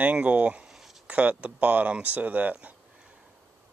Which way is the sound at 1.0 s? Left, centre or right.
Right.